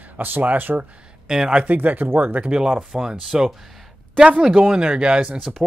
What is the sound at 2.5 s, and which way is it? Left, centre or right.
Speech, right.